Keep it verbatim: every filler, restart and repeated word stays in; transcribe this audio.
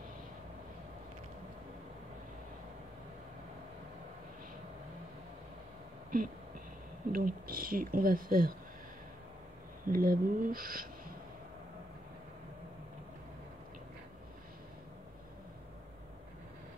Donc ici, on va faire la bouche.